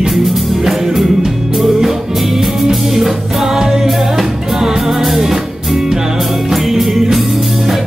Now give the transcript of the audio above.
揺れる今宵のサイレントナイト。泣き。